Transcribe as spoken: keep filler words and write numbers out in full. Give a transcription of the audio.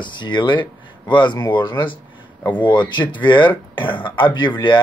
Силы, возможность, вот, четверг объявляю.